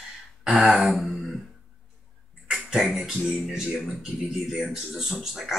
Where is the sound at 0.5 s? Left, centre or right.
Centre.